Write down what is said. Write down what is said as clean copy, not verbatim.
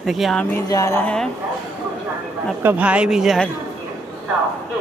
देखिए आमिर जा रहा है, आपका भाई भी जा रहा है।